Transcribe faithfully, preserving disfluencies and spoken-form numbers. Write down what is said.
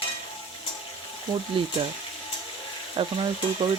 কুঁদলিটা। এখন আমি ফুলকপি।